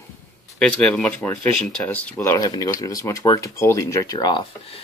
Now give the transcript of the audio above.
Basically have a much more efficient test without having to go through this much work to pull the injector off.